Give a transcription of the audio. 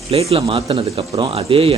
பிளேட்டில் மாற்றினதுக்கப்புறம் அதே